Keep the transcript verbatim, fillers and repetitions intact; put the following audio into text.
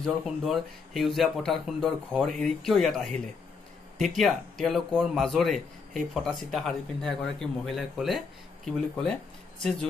নিজৰ সুন্দৰ সেউজীয়া পথাৰ, সুন্দৰ ঘৰ এৰি কিয় ইয়াত আহিলে? তেতিয়া তেওঁলোকৰ মাজৰে সেই ফটা চিটা শাৰী পিন্ধা এগৰাকী মহিলাই ক'লে, কি বুলি ক'লে যে।